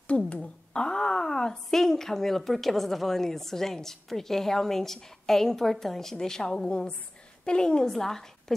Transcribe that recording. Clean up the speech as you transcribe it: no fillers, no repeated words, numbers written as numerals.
Tudo. Ah, sim, Camila, por que você tá falando isso, gente? Porque realmente é importante deixar alguns pelinhos lá. Pois.